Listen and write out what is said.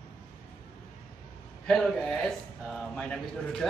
Hello guys, my name is Nurhuda.